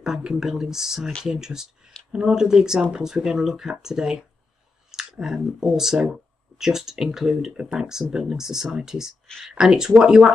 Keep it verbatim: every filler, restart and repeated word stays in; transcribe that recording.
Bank and Building Society interest. And a lot of the examples we're going to look at today um, also just include banks and building societies. And it's what you